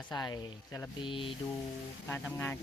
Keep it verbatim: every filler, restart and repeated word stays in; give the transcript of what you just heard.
ใส่จระบีดูการทำงาน